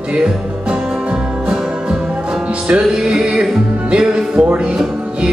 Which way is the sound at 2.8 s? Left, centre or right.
Centre.